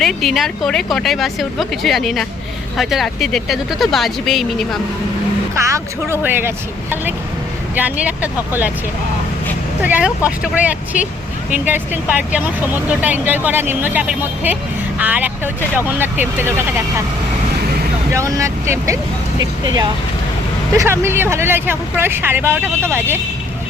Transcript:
Dinner করে কটায় বাসে উঠবো কিছু জানি না, হয়তো রাত্রি 1:30 2টো তো বাজবেই মিনিমাম। কাক ঝোড়ো হয়ে গেছি, তাহলে জার্নির একটা ধকল আছে। তো যাই হোক, কষ্ট করে যাচ্ছি। ইন্টারেস্টিং পার্ট যেমন সমুদ্রটা এনজয় করা নিম্নচাপের মধ্যে, আর একটা হচ্ছে জগন্নাথ টেম্পেল, ওটাকে দেখা, জগন্নাথ টেম্পেল দেখতে যাওয়া। তো সব মিলিয়ে ভালো লাগছে। এখন প্রায় 12:30 মতো বাজে।